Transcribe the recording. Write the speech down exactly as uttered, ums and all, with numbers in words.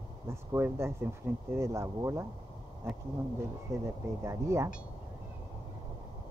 Las cuerdas enfrente de la bola, aquí donde se le pegaría.